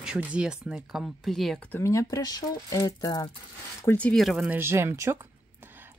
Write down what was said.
Чудесный комплект у меня пришел. Это культивированный жемчуг.